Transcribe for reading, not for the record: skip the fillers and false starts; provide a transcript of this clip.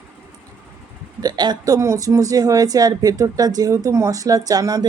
এত মুচমুচে হয়েছে, আর ভেতরটা যেহেতু মশলা চানা।